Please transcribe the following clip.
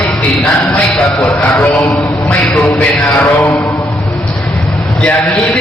สิ่งนั้นไม่ปรากฏอารมณ์ ไม่ปรุงเป็นอารมณ์ อย่างนี้